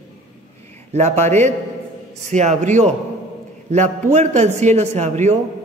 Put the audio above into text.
La pared se abrió, la puerta al cielo se abrió.